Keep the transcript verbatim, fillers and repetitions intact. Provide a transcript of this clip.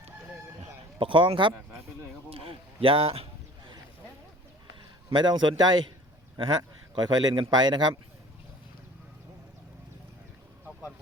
ประคองครับ อย่า ไม่ต้องสนใจนะฮะค่อยๆเล่นกันไปนะครับ